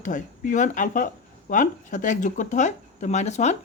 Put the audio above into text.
হয়, P one alpha one সাথে এক যোগ করতে হয়, তো -1।